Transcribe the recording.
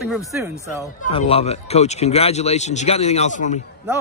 Room soon. So I love it. Coach, congratulations. You got anything else for me? No.